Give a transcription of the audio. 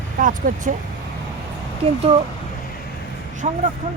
কাজ করছে, কিন্তু সংরক্ষণ।